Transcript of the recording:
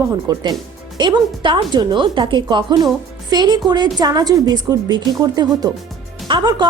বহন করতেন এবং তার জন্য তাকে কখনো ফেরি করে চানাচুর বিস্কুট বিক্রি করতে হতো। আবার।